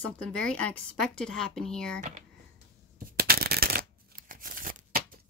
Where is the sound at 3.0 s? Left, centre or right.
Right.